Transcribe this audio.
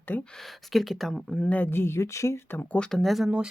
Скільки там не діючі, там кошти не заносять.